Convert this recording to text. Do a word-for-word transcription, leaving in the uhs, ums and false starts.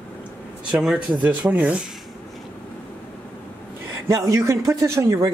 Similar to this one here. Now you can put this on your regular